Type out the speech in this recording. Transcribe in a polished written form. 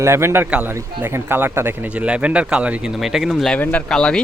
Lavender কালারই দেখেন, কালারটা দেখেন, এই যে ল্যাভেন্ডার কালারই কিন্তু, এটা কিন্তু ল্যাভেন্ডার কালারই।